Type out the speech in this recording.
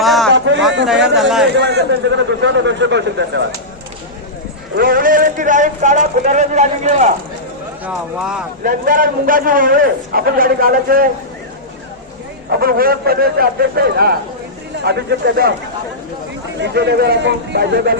वाघ वाघ तयार झालाय. त्यांच्याकडे दुसरा 200 कौशिक, धन्यवाद. रोवळेची गाडी काढा, फुटाऱ्याची गाडी घेवा. वाघ. नंतर मुंगाजी ओवळे, आपण गाडी काढायचे. आपण ओळख पदेचे अध्यक्ष आहे हा अभिजित कदम, विजयनगर. आपण पाहिजे.